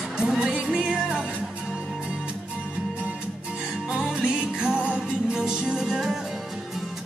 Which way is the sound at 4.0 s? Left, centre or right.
Centre.